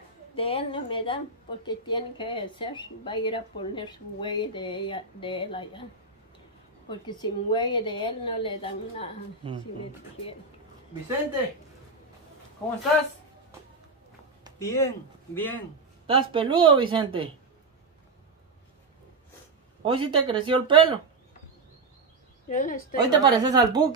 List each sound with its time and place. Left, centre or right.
0.4 s a woman's voice: centre
6.9 s a woman's voice: centre
14.6 s a woman's voice: centre
16.1 s a woman's voice: centre
19.8 s a woman's voice: centre
22.5 s a woman's voice: left
23.0 s a woman's voice: centre